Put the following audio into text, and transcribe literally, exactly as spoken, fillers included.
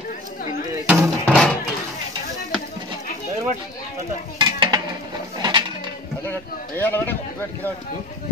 దగ్గర పట్టు.